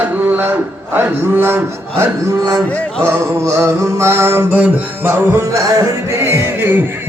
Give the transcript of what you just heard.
আল্লাহ আল্লাহ আল্লাহ ও মাবুদ মাওলা রে।